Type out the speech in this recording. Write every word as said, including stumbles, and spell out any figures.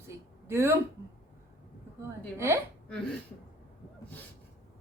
ดื่ม ดื่ม เอ๊ะ อืม